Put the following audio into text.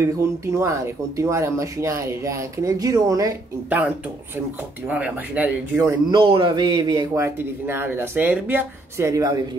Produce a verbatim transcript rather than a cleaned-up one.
Continuare, continuare a macinare già anche nel girone. Intanto, se continuavi a macinare nel girone non avevi ai quarti di finale la Serbia, se arrivavi prima.